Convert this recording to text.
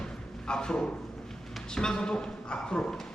앞으로 치면서도 앞으로.